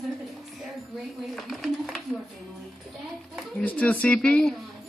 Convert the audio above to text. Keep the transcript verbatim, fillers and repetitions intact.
They're a great way to reconnect with your family. You still sleepy?